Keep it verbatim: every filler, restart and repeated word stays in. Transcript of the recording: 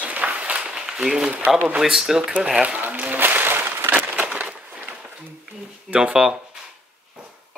You probably still could have. Don't fall.